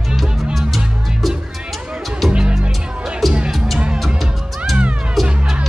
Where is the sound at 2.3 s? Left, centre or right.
Centre.